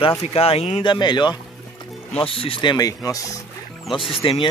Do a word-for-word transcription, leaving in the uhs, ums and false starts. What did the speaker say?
Pra ficar ainda melhor nosso sistema aí, nosso, nosso sisteminha.